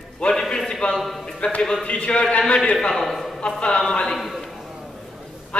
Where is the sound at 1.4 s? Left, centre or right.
Left.